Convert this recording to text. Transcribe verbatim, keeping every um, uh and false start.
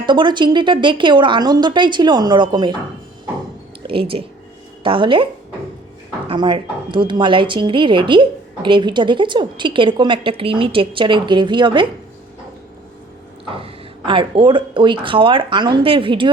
এত বড় চিংড়িটা দেখে ওর আনন্দটাই ছিল অন্য রকমের। এই যে তাহলে আমার দুধ মালাই চিংড়ি রেডি। গ্রেভিটা দেখেছো, ঠিক এরকম একটা ক্রিমি টেক্সচারের গ্রেভি হবে। আর ওর ওই খাওয়ার আনন্দের ভিডিও।